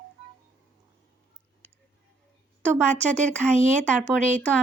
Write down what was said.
তো বাচ্চাদের খাইয়ে তারপরেই তো।